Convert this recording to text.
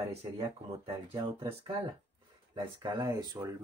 Aparecería como tal ya otra escala, la escala de sol.